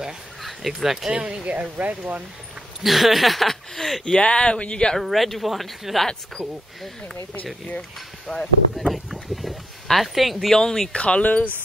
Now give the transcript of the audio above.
Exactly. And then when you get a red one. Yeah, when you get a red one, that's cool. They think you're the nice one. I think the only colors